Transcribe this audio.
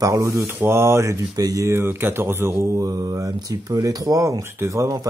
Par lot de 3, j'ai dû payer 14 euros un petit peu les trois, donc c'était vraiment pas